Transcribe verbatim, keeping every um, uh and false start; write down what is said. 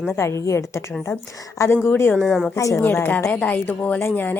കഴുകി എടുത്തിട്ടുണ്ട്. അതും കൂടി ഒന്ന് നമുക്ക് ചെറുതാക്കാവേ. ദാ ഇതുപോലെ ഞാൻ.